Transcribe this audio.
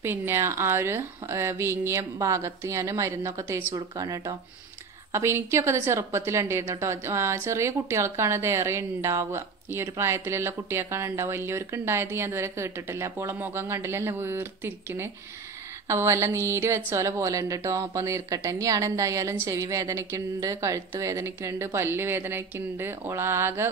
പിന്നെ ആ ഒരു വീങ്ങിയ ഭാഗത്ത് ഞാൻ മരുന്നൊക്കെ തേച്ച് കൊടുക്കുകയാണ് കേട്ടോ. അപ്പോൾ എനിക്കൊക്കെ ഇത് ചെറുപ്പത്തിലുണ്ടായിരുന്നു കേട്ടോ. ചെറിയ കുട്ടികൾക്കാണ് ഇത് ഏറെ ഉണ്ടാവുക, ഈ ഒരു പ്രായത്തിലുള്ള കുട്ടികൾക്കാണ് ഉണ്ടാവുക. വലിയവർക്ക് ഉണ്ടായത് ഞാൻ ഇതുവരെ കേട്ടിട്ടില്ല. അപ്പോൾ ഓളെ മുഖം കണ്ടില്ല, നല്ല വീർത്തിരിക്കണ്. അപ്പോൾ വല്ല നീര് വെച്ചോലെ പോലെ ഉണ്ട് കേട്ടോ. അപ്പോൾ നീർക്കെട്ട് തന്നെയാണ് എന്തായാലും. ചെവി വേദനയ്ക്കുണ്ട്, കഴുത്ത് വേദനയ്ക്കുണ്ട്, പല്ല് വേദനയ്ക്കുണ്ട്. ഓളാകെ.